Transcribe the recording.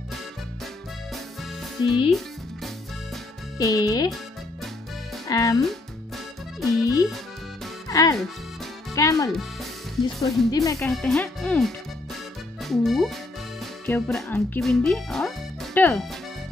CAMEL, camel, जिसको हिंदी में कहते हैं ऊंट। ऊ के ऊपर अंक की बिंदी और ट।